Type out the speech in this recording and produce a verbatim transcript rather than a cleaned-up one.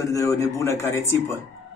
De o nebună care țipă.